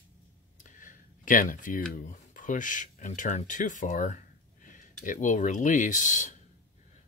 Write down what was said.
Again, if you push and turn too far, it will release.